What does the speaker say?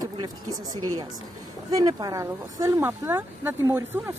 Και βουλευτικής ασυλίας. Δεν είναι παράλογο. Θέλουμε απλά να τιμωρηθούν αυτοί.